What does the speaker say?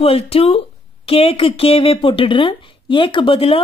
To cake cave போட்டுடுறேன். ஏக்கு பதிலாக.